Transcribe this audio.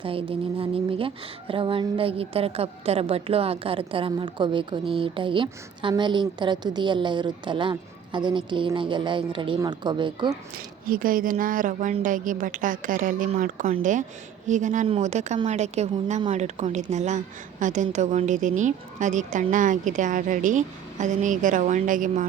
ಇದ್ದೀನಿ ನಾನು ನಿಮಗೆ. ರೌಂಡಾಗಿ ಈ ಥರ ಕಪ್ ಥರ ಬಟ್ಲು ಆಕಾರ ಥರ ಮಾಡ್ಕೋಬೇಕು ನೀಟಾಗಿ. ಆಮೇಲೆ ಈ ಥರ ತುದಿ ಎಲ್ಲ ಇರುತ್ತಲ್ಲ, ಅದನ್ನೇ ಕ್ಲೀನಾಗೆಲ್ಲ ಹಿಂಗೆ ರೆಡಿ ಮಾಡ್ಕೋಬೇಕು. ಈಗ ಇದನ್ನು ರೌಂಡಾಗಿ ಬಟ್ಲ ಆಕಾರಲ್ಲಿ ಮಾಡಿಕೊಂಡೆ. ಈಗ ನಾನು ಮೋದಕ ಮಾಡೋಕ್ಕೆ ಹೂರಣ ಮಾಡಿಟ್ಕೊಂಡಿದ್ನಲ್ಲ, ಅದನ್ನು ತೊಗೊಂಡಿದ್ದೀನಿ. ಅದೀಗ ತಣ್ಣ ಆಗಿದೆ ಆಲ್ರೆಡಿ. ಅದನ್ನು ಈಗ ರೌಂಡಾಗಿ.